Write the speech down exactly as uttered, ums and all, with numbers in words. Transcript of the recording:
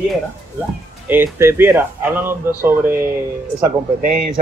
Piera, ¿verdad? Este, Piera, háblanos sobre esa competencia.